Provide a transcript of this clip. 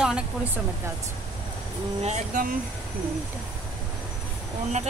অনেক পরিশ্রমের কাজ, একদম। ওড়নাটা।